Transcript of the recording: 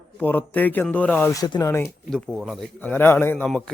പുറത്തേക്ക് എന്തോ ഒരു ആവശ്യത്തിനാണ് ഇത് പോണത്. അങ്ങനെയാണ് നമുക്ക്.